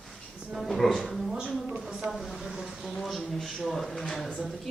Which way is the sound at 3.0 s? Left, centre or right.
Centre.